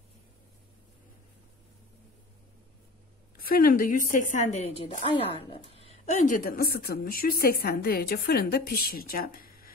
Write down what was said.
Fırınımda 180 derecede ayarlı. Önceden ısıtılmış 180 derece fırında pişireceğim.